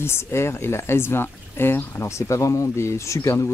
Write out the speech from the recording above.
10R et la S20R. Alors c'est pas vraiment des super nouveaux.